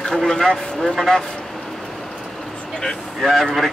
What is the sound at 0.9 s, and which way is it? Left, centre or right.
Speech, centre.